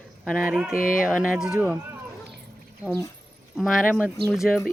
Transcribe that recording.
અને આ રીતે અનાજ જુઓ, મારા મત મુજબ.